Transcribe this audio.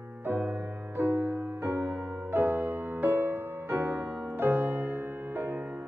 (no speech)